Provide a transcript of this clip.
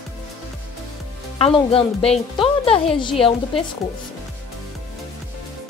Alongando bem toda a região do pescoço.